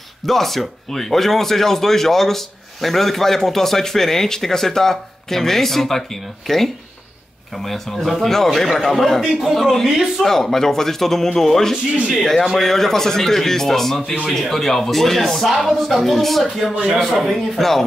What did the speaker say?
Dócil, Oi. Hoje vamos ter já os dois jogos. Lembrando que vale a pontuação é diferente, tem que acertar quem vence. Você não tá aqui, né? Quem? Que amanhã você não tá aqui. Não, vem pra cá amanhã. Não tem compromisso. Não, mas eu vou fazer de todo mundo hoje. E aí amanhã eu já faço as entrevistas. Boa, mantém o editorial. Você Hoje é sábado, tá todo mundo aqui. Amanhã só vem e faz. Não.